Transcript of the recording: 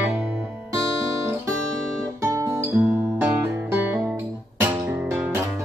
(no speech)